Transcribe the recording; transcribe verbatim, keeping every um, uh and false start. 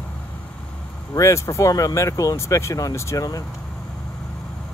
Rev's performing a medical inspection on this gentleman.